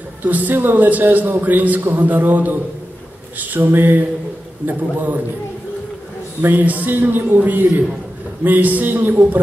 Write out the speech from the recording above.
Ту силу величезного українського народу, що ми непоборні. Ми є сильні у вірі, ми є сильні у правді.